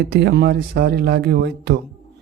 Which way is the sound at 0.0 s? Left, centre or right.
Right.